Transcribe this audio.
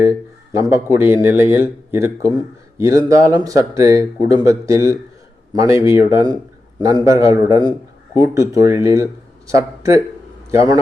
நம்பக்கூடிய நிலையில் இருக்கும். இருந்தாலும் சற்று குடும்பத்தில் மனைவியுடன் நண்பர்களுடன் கூட்டு தொழிலில் சற்று கவனம்.